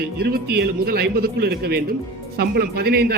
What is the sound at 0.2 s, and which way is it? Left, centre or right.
A man's voice, right.